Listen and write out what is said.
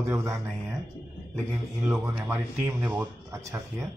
योगदान नहीं है, लेकिन इन लोगों ने, हमारी टीम ने बहुत अच्छा किया।